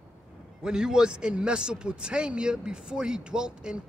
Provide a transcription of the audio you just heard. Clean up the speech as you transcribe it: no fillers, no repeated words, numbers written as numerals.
When he was in Mesopotamia, before he dwelt in